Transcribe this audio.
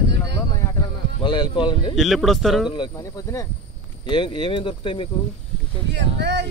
మళ్ళీ వెళ్ళిపోవాలండి. ఇల్లు ఎప్పుడు వస్తారు? ఏమేమి దొరుకుతాయి మీకు?